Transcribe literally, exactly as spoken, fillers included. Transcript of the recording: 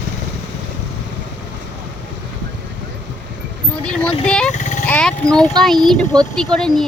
নদীর মধ্যে এক নৌকা ইট ভর্তি করে নিয়ে।